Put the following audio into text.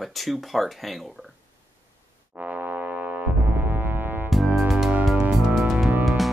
A two-part hangover.